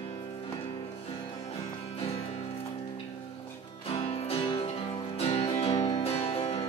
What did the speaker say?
(no speech)